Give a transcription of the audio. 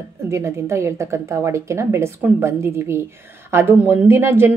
ದಿನದಿಂದ ಹೇಳ್ತಕ್ಕಂಥ ವಾಡಿಕೆನ ಬೆಳೆಸ್ಕೊಂಡು ಬಂದಿದ್ದೀವಿ. ಅದು ಮುಂದಿನ.